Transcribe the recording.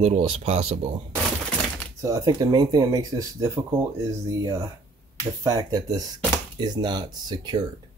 Little as possible. So I think the main thing that makes this difficult is the fact that this is not secured.